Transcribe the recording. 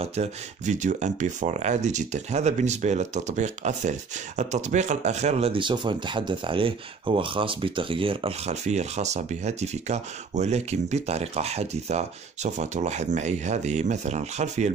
فيديو MP4 عادي جدا. هذا بالنسبة إلى التطبيق الثالث. التطبيق الأخير الذي سوف نتحدث عليه هو خاص بتغيير الخلفية الخاصة بهاتفك، ولكن بطريقة حديثة. سوف تلاحظ معي هذه مثلا الخلفية.